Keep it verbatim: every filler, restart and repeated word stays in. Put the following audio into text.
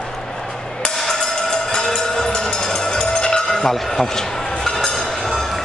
Vale, vamos.